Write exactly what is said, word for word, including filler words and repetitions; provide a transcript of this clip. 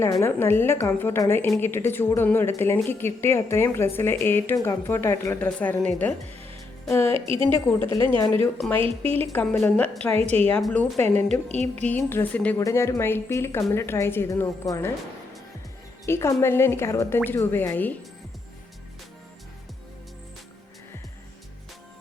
ആണ്. നല്ല കംഫർട്ടാണ്. എനിക്കിട്ടിട്ട് ചൂടൊന്നും എടുത്തില്ല. എനിക്ക് കിട്ടിയ അത്രയും ഡ്രസ്സിലെ ഏറ്റവും കംഫർട്ടായിട്ടുള്ള ഡ്രസ്സായിരുന്നു ഇത്. ഇതിന്റെ കൂട്ടത്തിൽ ഞാനൊരു മയിൽപ്പീലി കമ്മലൊന്ന് ട്രൈ ചെയ്യാം. ബ്ലൂ പെനൻറ്റും ഈ ഗ്രീൻ ഡ്രസ്സിന്റെ കൂടെ ഞാനൊരു മയിൽപ്പീലി കമ്മൽ ട്രൈ ചെയ്ത് നോക്കുവാണ്. ഈ കമ്മലിന് എനിക്ക് അറുപത്തഞ്ച് രൂപയായി.